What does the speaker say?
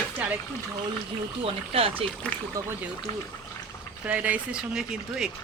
আর একটু ঝোল যেহেতু অনেকটা আছে, একটু শুকাবো, যেহেতু ফ্রাইড রাইসের সঙ্গে কিন্তু।